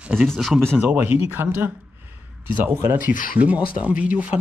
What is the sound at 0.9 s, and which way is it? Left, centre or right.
Speech, right.